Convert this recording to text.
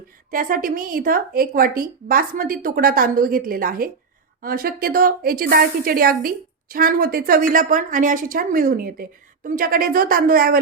त्यासाठी मी इथं एक वाटी बासमती तुकडा तांदूळ घेतलेला आहे. शक्यतो याची डाळ खिचडी अगदी छान होते चवीला पण आणि अशी छान मिळून येते. तुमच्याकडे जो तांदूळ.